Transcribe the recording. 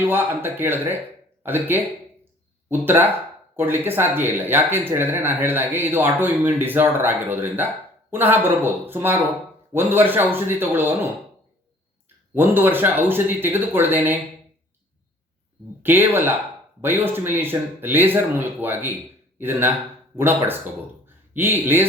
ಇಲ್ವಾ ಅಂತ ಕೇಳಿದ್ರೆ ಅದಕ್ಕೆ ಉತ್ತರ ಕೊಡಲಿಕ್ಕೆ ಸಾಧ್ಯ ಇಲ್ಲ. ಯಾಕೆ ಅಂತ ಹೇಳಿದ್ರೆ, ನಾನು ಹೇಳಿದಾಗೆ ಇದು auto immune disorder ಆಗಿರೋದ್ರಿಂದ ಪುನಃ ಬರ್ಬೋದು. ಸುಮಾರು ಒಂದು ವರ್ಷ ಔಷಧಿ ತಗೊಳ್ಳುವವನು ಒಂದು ವರ್ಷ ಔಷಧಿ ತೆಗೆದುಕೊಳ್ಳದೇನೆ ಕೇವಲ ಬಯೋಸ್ಟಿಮ್ಯುಲೇಷನ್ ಲೇಸರ್ ಮೂಲಕವಾಗಿ ಇದನ್ನು ಗುಣಪಡಿಸ್ಕೋಬಹುದು. ಈ ಲೇಸರ್.